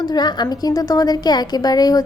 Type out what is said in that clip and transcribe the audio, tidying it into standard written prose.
বন্ধুরা, আমি কিন্তু তোমাদেরকে একেবারেই।